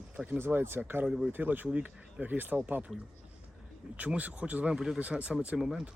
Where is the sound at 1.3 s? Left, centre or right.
Right.